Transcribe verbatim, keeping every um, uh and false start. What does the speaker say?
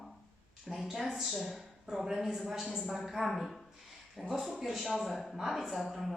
Najczęstszy problem jest właśnie z barkami. Kręgosłup piersiowy ma być zaokrąglony.